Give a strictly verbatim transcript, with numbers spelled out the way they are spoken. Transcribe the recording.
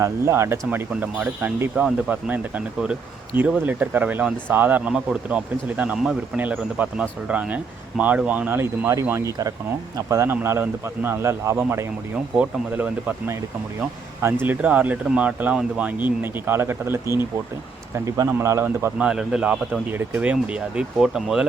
நல்லா அடைச்ச மடி கொண்ட மாடு. கண்டிப்பாக வந்து பார்த்தோம்னா இந்த கண்ணுக்கு ஒரு இருபது லிட்டர் கறவையெல்லாம் வந்து சாதாரணமாக கொடுத்துடும் அப்படின்னு சொல்லி தான் நம்ம விற்பனையாளர் வந்து பார்த்தோம்னா சொல்கிறாங்க. மாடு வாங்கினாலும் இது மாதிரி வாங்கி கறக்கணும். அப்போ தான் நம்மளால் வந்து பார்த்தோம்னா நல்லா லாபம் அடைய முடியும். போட்ட முதல்ல வந்து பார்த்தோம்னா எடுக்க முடியும். அஞ்சு லிட்டர் ஆறு லிட்டர் மாட்டெல்லாம் வந்து வாங்கி இன்றைக்கி காலகட்டத்தில் தீனி போட்டு கண்டிப்பாக நம்மளால் வந்து பார்த்தோம்னா அதிலேருந்து லாபத்தை வந்து எடுக்கவே முடியாது. போட்ட முதல்ல.